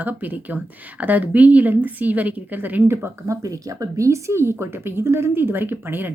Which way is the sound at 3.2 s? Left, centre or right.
Right.